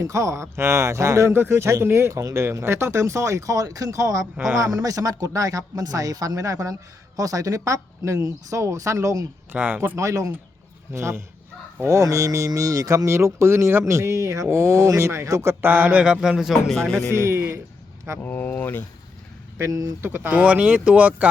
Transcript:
นึ่งข้อครับ ใช่ ของเดิมก็คือใช้ตัวนี้ ของเดิมครับ แต่ต้องเติมโซ่อีกข้อครึ่งข้อครับ เพราะว่ามันไม่สามารถกดได้ครับ มันใส่ฟันไม่ได้เพราะฉะนั้น พอใส่ตัวนี้ปั๊บหนึ่งโซ่สั้นลง ครับ กดน้อยลง นี่ ครับ โอ้มีอีกครับมีลูกปืนนี่ครับนี่ นี่ครับ โอ้ ของเล่น มี ใหม่ครับ ตุ๊กตาด้วยครับท่านผู้ชมนี่ สายเมส นี่ ซี่ครับ โอ้นี่ เป็นตุ๊กตา ตัวนี้ตัวเก่า